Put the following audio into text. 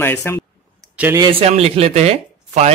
इसे हम चलिए इसे हम लिख लेते हैं।